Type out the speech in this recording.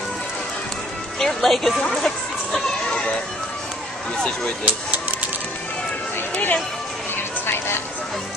Your leg is in the Hold that. You can situate this. Kaden. You're gonna tie that.